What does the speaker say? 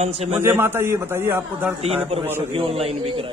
मुझे माता ये बताइए, आपको दर्द 3 परिवारों की ऑनलाइन भी कराई।